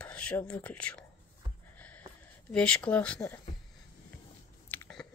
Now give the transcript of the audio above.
Все, выключил. Вещь классная.